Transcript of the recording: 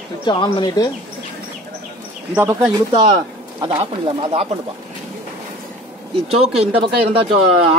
சுவிட்சை ஆன் பண்ணிட்டு இந்த பக்கம் இழுத்தா அதை ஆஃப் பண்ணிடலாமா? அதை ஆஃப் பண்ணுப்பா. சோக்கு இந்த பக்கம் இருந்தால்.